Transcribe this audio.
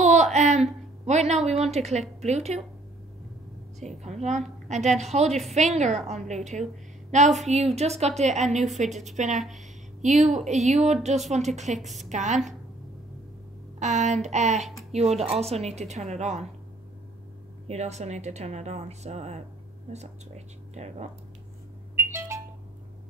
Right now we want to click Bluetooth. See, it comes on, and then hold your finger on Bluetooth. Now if you just got a new fidget spinner, you would just want to click scan, and you would also need to turn it on. You'd also need to turn it on. So where's that switch? There we go.